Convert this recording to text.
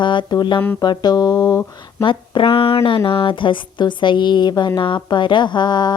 तु लम्पटो मत्प्राणनाथस्तु स एव नापरः।